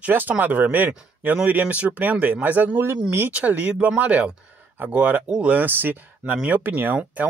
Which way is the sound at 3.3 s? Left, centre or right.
Right.